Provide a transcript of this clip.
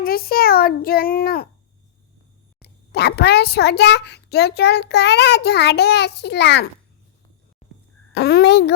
দিছে ওর জন্য। তারপরে সোজা জোচল করে ঝড়ে আসলাম। আমি।